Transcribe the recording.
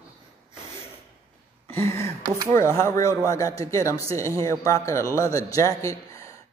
But for real, how real do I got to get? I'm sitting here rocking a leather jacket.